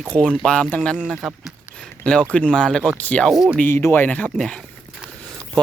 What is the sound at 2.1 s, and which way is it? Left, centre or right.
Speech, centre.